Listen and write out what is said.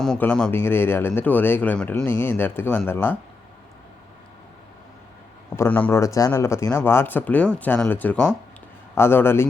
முக்குளம் அப்படிங்கிற ஏரியாவிலேருந்துட்டு ஒரே கிலோமீட்டரில் நீங்கள் இந்த இடத்துக்கு வந்துடலாம். அப்புறம் நம்மளோட சேனலில் பார்த்தீங்கன்னா வாட்ஸ்அப்லேயும் சேனல் வச்சுருக்கோம். அதோட லிங்க்.